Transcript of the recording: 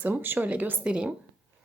Şöyle göstereyim.